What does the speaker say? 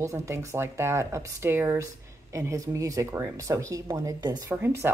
And things like that upstairs in his music room. So he wanted this for himself.